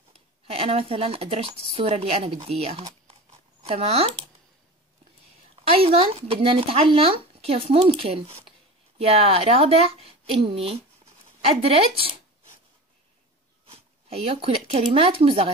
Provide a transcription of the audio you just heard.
هاي أنا مثلا أدرجت الصورة اللي أنا بدي إياها. تمام. أيضا بدنا نتعلم كيف ممكن يا رابع إني أدرج هيو كلمات مزغللة.